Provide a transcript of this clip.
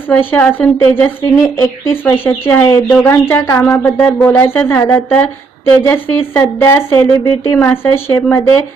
वर्ष असून तेजस्विनी 31 वर्षाची आहे. दोघांच्या कामाबद्दल बोलायचं झालं तर तेजस्वी सध्या सेलिब्रिटी मास्टर शेफमध्ये.